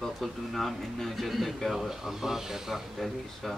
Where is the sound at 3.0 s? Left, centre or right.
Centre.